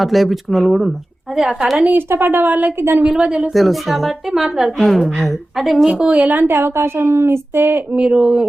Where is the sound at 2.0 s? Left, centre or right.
Right.